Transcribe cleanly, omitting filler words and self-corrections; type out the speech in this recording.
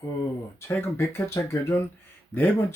최근 100회차 교전 네 번째.